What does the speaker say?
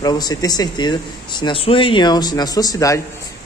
Para você ter certeza se na sua região, se na sua cidade.